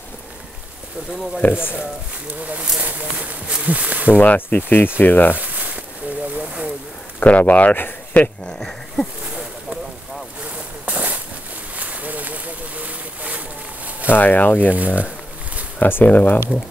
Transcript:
Es más difícil grabar. Hay alguien haciendo algo.